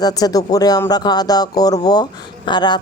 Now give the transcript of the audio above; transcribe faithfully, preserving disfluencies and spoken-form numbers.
যাচ্ছে দুপুরে আমরা খাওয়া দাওয়া করব আর রাত।